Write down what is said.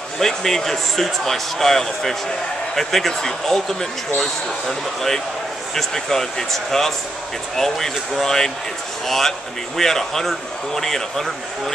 Lake Mead just suits my style of fishing. I think it's the ultimate choice for tournament lake just because it's tough, it's always a grind, it's hot. I mean, we had 120 and 120.